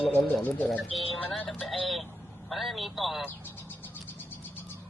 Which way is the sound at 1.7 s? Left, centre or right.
Centre.